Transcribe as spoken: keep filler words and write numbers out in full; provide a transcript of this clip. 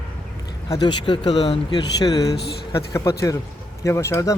Hadi hoşça kalın. Görüşürüz. Hadi kapatıyorum. Yavaş Erdem.